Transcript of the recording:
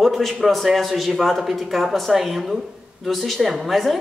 Outros processos de Vata Pitta e Kapha saindo do sistema. Mas